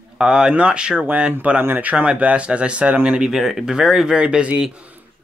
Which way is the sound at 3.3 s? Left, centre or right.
Centre.